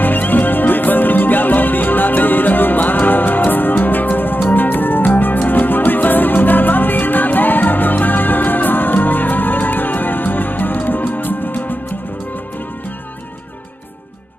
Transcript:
Uivando galope na beira do mar. Uivando galope na beira do mar.